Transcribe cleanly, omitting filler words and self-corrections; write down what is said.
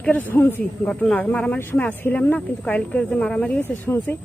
শুনছি ঘটনা, মারামারির সময় আসছিলাম না, কিন্তু কালকের যে মারামারি হয়েছে শুনছি।